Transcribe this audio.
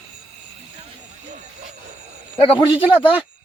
એ કપૂરજી, ચેલા હતા?